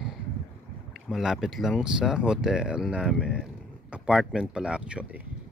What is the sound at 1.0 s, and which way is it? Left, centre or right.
Speech, centre.